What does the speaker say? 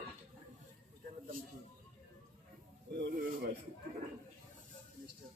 তেলের দাম বেশি।